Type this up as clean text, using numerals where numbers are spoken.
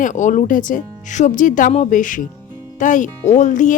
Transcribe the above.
ওল উঠেছে, সবজির দামও বেশি, তাই ওল দিয়ে।